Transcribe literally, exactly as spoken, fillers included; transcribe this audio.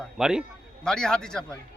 বাড়ি? বাড়ি হাতি চাপাই।